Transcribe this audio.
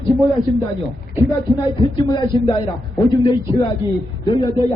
못하심도 아니요 귀가 둔하여 듣지 못하심도 아니라 오직 너희 죄악이 너희와 너희.